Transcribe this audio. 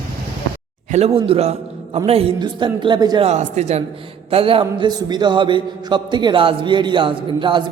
Hello বন্ধুরা, আমরা হিন্দুস্তান ক্লাবে যারা আসতে চান তাদের আমাদের সুবিধা হবে সবথেকে রাসবিহারী আসবেন।